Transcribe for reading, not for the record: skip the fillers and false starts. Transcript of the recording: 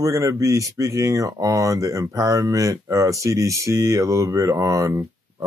We're going to be speaking on the empowerment, CDC, a little bit on